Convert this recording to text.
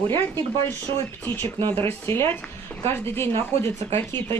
Курятник большой, птичек надо расселять. Каждый день находятся какие-то